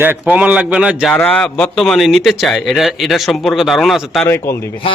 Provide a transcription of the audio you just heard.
দেখ, প্রমাণ লাগবে না, যারা বর্তমানে নিতে চায় এটা সম্পর্কে ধারণা আছে তারাই কল দিবে।